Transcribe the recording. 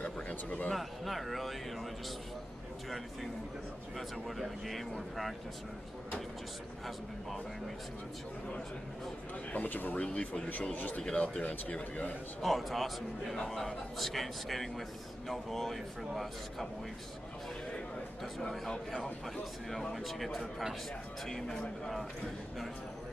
Apprehensive about? Not really. You know, I just do anything as I would in a game or practice, or it just hasn't been bothering me. So that's good news, I guess. How much of a relief on your shoulders just to get out there and skate with the guys? Oh, it's awesome. You know, skating with no goalie for the last couple weeks doesn't really help you out, but you know, once you get to the practice with the team and you know,